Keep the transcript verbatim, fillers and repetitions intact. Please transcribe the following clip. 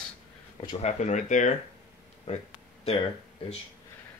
Which will happen right there, right there-ish.